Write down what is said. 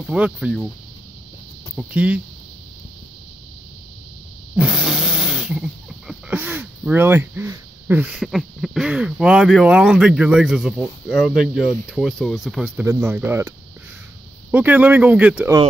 Work for you. Okay? Really? Wadio, I don't think your legs are supposed. I don't think your torso is supposed to bend like that. Okay, let me go get.